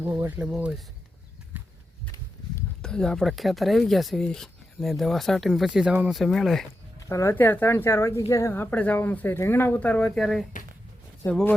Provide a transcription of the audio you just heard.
બહુ એટલે બહુ જ. તો જો આપણે ખેતર આવી ગયા છે અને દવા છાંટીને પછી જવાનું છે મેળે. ચાલો, અત્યારે 3-4 વાગી ગયા છે ને આપણે જવાનું છે રીંગણા ઉતારવા અત્યારે. બપોર.